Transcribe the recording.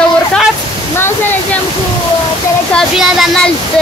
Urcat? Nu o să mergem cu telecabina, dar în alt.